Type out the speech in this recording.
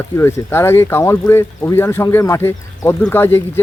বাকি রয়েছে। তার আগে কামালপুরে অভিযান সংঘের মাঠে কতদূর কাজ এগিয়েছে।